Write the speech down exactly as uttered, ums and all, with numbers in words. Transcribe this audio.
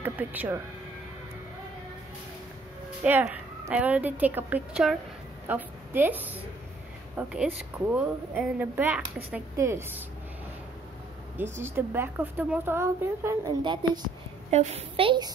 A picture. There, I already take a picture of this. Okay, it's cool. And the back is like this. This is the back of the Moto Albion pen, and that is the face.